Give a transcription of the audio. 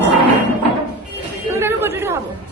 আমি কচুরি খাবো।